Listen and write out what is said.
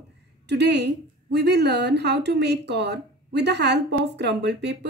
Today we will learn how to make corn with the help of crumbled paper.